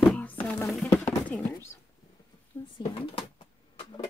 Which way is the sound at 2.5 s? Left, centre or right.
Left.